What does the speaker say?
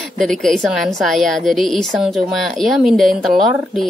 Dari keisengan saya. Jadi iseng cuma ya mindahin telur di